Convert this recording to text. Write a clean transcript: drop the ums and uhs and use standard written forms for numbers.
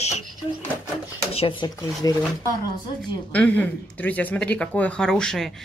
Сейчас открою дверь вам. Два раза делаю. Угу. Друзья, смотрите, какое хорошее.